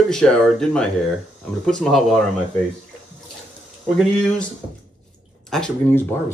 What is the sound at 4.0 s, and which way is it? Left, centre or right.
Speech, centre.